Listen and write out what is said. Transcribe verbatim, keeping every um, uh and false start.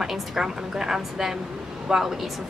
My Instagram, and I'm going to answer them while we eat some.